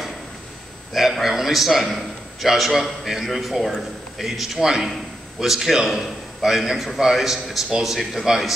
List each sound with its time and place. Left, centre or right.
1.2 s a man's voice: centre